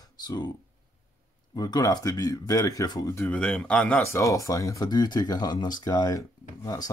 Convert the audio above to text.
So we're going to have to be very careful what we do with them. And that's the other thing, if I do take a hit on this guy, that's